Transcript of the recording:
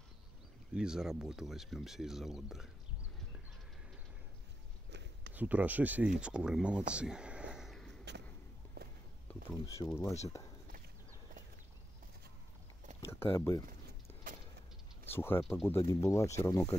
И за работу возьмемся, и за отдых. С утра 6 яиц куры, молодцы. Тут он все вылазит. Какая бы сухая погода ни была, все равно.